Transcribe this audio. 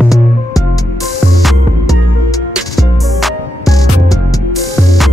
(no speech)